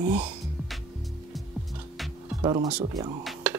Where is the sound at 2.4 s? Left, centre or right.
Centre.